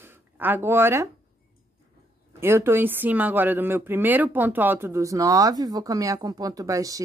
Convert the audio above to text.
Agora, eu tô em cima agora do meu primeiro ponto alto dos 9, vou caminhar com ponto baixíssimo.